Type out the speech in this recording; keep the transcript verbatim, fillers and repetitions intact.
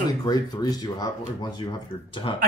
How many grade threes do you have? Or ones do you have in your deck?